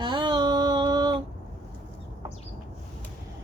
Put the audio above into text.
Ciao.